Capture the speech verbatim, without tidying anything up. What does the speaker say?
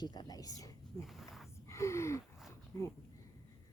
Chika, guys. Ayan. Ayan.